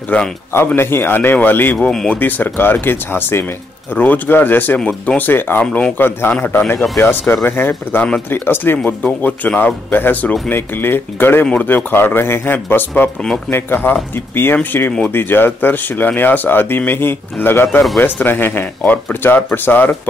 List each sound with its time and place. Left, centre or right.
0.1 s speech: centre
0.7 s speech: left
1.9 s speech: centre
2.1 s speech: left
5.6 s speech: centre
5.9 s speech: left